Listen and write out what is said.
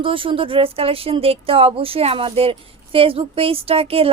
সুন্দর সুন্দর dress collection দেখতে অবশ্যই আমাদের ফেসবুক পেজটাকে।